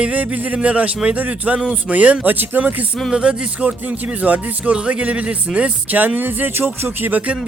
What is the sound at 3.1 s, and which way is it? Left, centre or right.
Speech, centre.